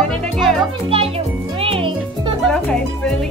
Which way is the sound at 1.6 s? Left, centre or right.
Right.